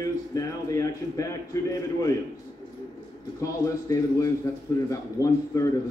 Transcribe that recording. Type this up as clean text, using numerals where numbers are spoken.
Now the action back to David Williams. To call this, David Williams got to put in about 1/3 of